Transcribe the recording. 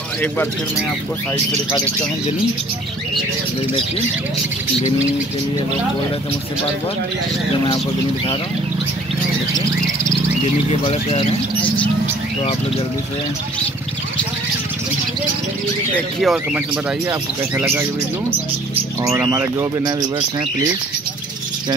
एक बार फिर मैं आपको साइड से दिखा देता हूँ गिनी। ये देखिए, गिनी के लिए लोग बोल रहे थे मुझसे बार बार, तो मैं आपको गिनी दिखा रहा हूँ। देखिए गिनी के बड़े प्यार हैं, तो आप लोग जल्दी से देखिए और कमेंट में बताइए आपको कैसा लगा ये वीडियो। और हमारे जो भी नए व्यूवर्स हैं प्लीज़।